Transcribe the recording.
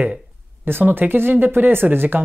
で、その敵陣でプレーする時間。